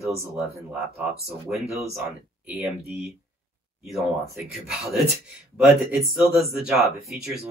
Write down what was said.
Windows 11 laptop, so Windows on AMD, you don't want to think about it, but it still does the job. It features